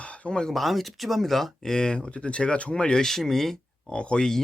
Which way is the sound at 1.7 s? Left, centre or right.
Centre.